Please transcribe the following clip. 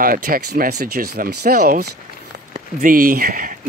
Text messages themselves, the